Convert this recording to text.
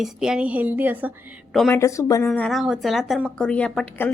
Tasty आणि healthy असं tomato soup बनवणार आहोत. चला तर मग करूया पटकन.